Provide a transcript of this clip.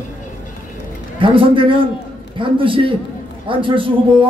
당선되면 반드시 안철수 후보와